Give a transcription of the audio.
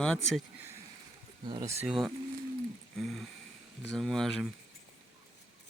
Зараз його замажемо.